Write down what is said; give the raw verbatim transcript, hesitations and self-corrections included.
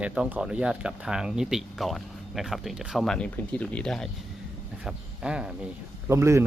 ต้องขออนุญาตกับทางนิติก่อนนะครับ ถึงจะเข้ามาในพื้นที่ตรงนี้ได้ นะครับอ่ามีร่มรื่น